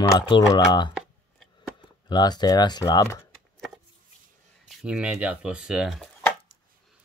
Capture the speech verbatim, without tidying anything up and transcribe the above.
Acumulatorul la, la asta era slab. Imediat o să